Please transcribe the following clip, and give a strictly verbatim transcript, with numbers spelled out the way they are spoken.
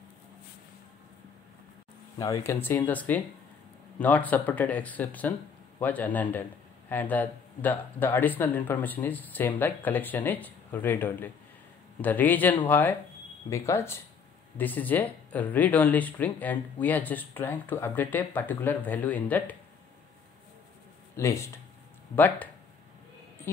Now you can see in the screen, not supported exception was unhandled, and the, the, the additional information is same, like collection is read only. The reason why, because this is a read only string and we are just trying to update a particular value in that list. But